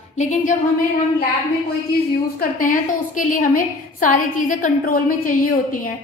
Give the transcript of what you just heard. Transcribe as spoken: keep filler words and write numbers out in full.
लेकिन जब हमें हम लैब में कोई चीज़ यूज़ करते हैं तो उसके लिए हमें सारी चीज़ें कंट्रोल में चाहिए होती हैं।